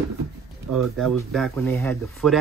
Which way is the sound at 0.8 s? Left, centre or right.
Centre.